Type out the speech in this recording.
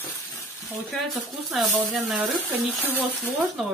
Получается вкусная, обалденная рыбка, ничего сложного.